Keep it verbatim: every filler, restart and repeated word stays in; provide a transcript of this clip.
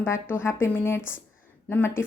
Back to Happy Minutes. ನಮ್ಮ.